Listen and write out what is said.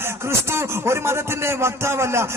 ക്രിസ്തു ഒരു മതത്തിന്റെ വക്താവല്ല.